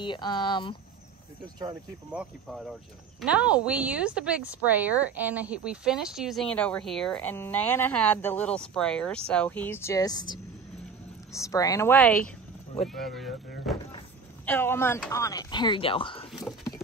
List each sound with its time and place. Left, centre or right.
0.0 s speech: centre
1.6 s speech: centre
2.5 s speech: centre
11.3 s speech: centre